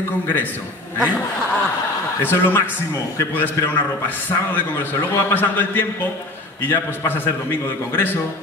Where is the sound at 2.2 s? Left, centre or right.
Left.